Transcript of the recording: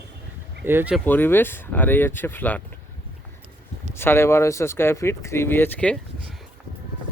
এই হচ্ছে পরিবেশ আর এই হচ্ছে flat, 1250 square feet, 3 BHK।